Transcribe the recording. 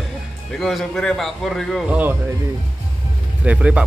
Niku supirnya Pak Pur niku. Oh, ini driver Pak.